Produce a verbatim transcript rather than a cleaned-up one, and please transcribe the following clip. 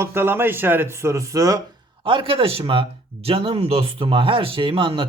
Noktalama işareti sorusu. Arkadaşıma, canım dostuma her şeyimi anlatırım.